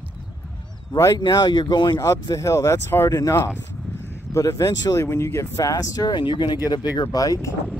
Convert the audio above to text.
Right now you're going up the hill. That's hard enough. But eventually when you get faster and you're going to get a bigger bike,